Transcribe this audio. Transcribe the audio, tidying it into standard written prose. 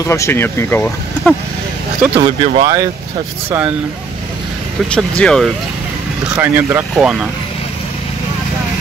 Тут вообще нет никого. Кто-то выпивает официально. Тут что-то делают. Дыхание дракона.